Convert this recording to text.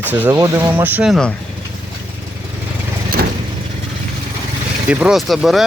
Заводимо машину. І просто беремо.